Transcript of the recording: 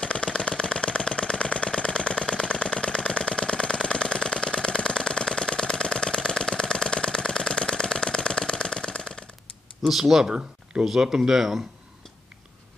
This lever goes up and down.